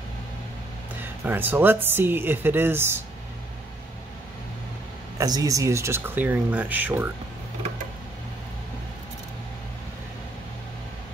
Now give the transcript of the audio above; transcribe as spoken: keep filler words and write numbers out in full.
All right, so let's see if it is as easy as just clearing that short.